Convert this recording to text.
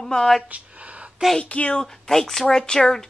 Much. Thank you. Thanks, Richard.